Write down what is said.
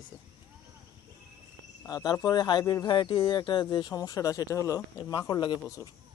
আর তারপরে hybrid variety একটা যে সমস্যাটা সেটা হলো এর মাকড় লাগে প্রচুর।